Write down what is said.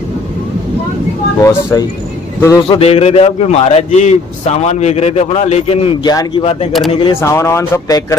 बहुत सही। तो दोस्तों देख रहे थे आप कि महाराज जी सामान बेच रहे थे अपना, लेकिन ज्ञान की बातें करने के लिए सामान वामान सब पैक कर।